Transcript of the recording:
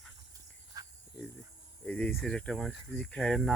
এই যে এই সাইডে একটা মানে খেয়ের।